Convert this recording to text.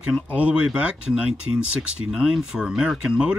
All the way back to 1969 for American Motors.